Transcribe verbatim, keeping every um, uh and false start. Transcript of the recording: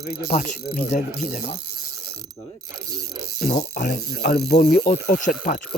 Patrz, widzę, widzę go. No, ale, ale bo on mi od, odszedł, patrz.